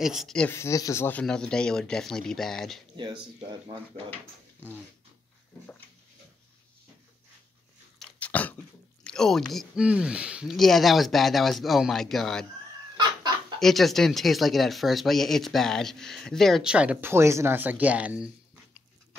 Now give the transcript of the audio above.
If this was left another day, it would definitely be bad. Yeah, this is bad. Mine's bad. Oh, yeah, that was bad. That was, oh my god. It just didn't taste like it at first, but yeah, it's bad. They're trying to poison us again.